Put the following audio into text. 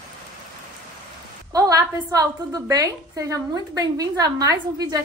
Olá pessoal, tudo bem? Sejam muito bem-vindos a mais um vídeo.